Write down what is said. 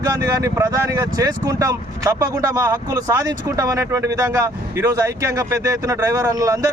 గాంధీ గారిని ప్రధానిగా చేసుకుంటాం, తప్పకుండా మా హక్కులు సాధించుకుంటాం అనేటువంటి విధంగా ఈరోజు ఐక్యంగా పెద్ద ఎత్తున డ్రైవర్ అన్నలందరూ.